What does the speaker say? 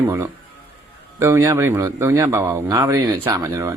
မို့လို့3ညပရိမို့လို့3ညပါဝါကို5ပရိနဲ့ချမှာကျွန်တော်က။